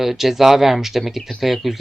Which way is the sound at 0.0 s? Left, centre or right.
Centre.